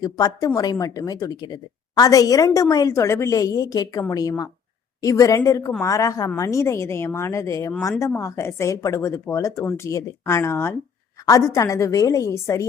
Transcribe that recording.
10 முறை மட்டுமே துடிக்கிறது. அதை 2 மைல் தொலைவிலேயே கேட்க முடியுமா? இவ்விரண்டிற்கும் மாறாக மனித இதயமானது மந்தமாக செயல்படுவது போல தோன்றியது. ஆனால் அது தனது வேலையை.